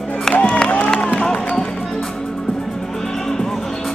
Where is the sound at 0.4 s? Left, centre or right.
Left.